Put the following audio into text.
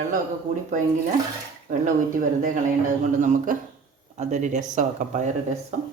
വെള്ളമൊക്കെ കൂടിപ്പോയെങ്കിൽ വെള്ളം ഊറ്റി വെറുതെ കളയേണ്ടത് കൊണ്ട് നമുക്ക് അതൊരു രസമൊക്കെ, പയറ് രസം.